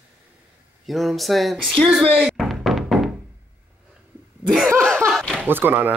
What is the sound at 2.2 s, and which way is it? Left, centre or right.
Music, centre.